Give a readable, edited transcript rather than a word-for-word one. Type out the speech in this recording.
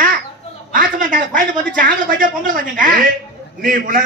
மாசமா குழந்தை வந்துச்சு, ஆம்பளை கொஞ்சம் பொம்பளை கொஞ்சங்க. நீ உலக.